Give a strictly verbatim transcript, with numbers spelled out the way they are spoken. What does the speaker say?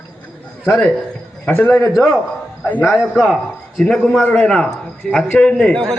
సరే, అటులైన జో నా యొక్క చిన్న కుమారుడైన అక్షయుణ్ణి.